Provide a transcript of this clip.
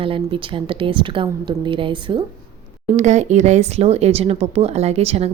అనిపించే అంత టేస్ట్గా ఉంటుంది రైస్. ఇంకా ఈ రైస్లో వేరుశనగపప్పు అలాగే శనగ.